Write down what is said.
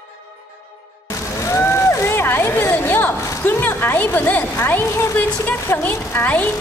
네, 아이브는요. 그룹명 아이브는 I have 축약형인 I